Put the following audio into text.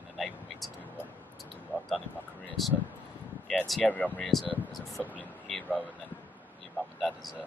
And enabled me to do what I've done in my career. So, yeah, Thierry Henry as a footballing hero, and then your mum and dad as a